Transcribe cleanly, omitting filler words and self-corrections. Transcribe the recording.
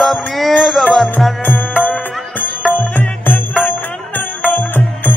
Meghavarnan.